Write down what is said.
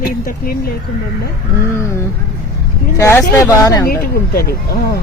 ఇంత క్లీన్ లేకుండా ఉండే. చేస్తే బాగానే నీట్గా ఉంటది.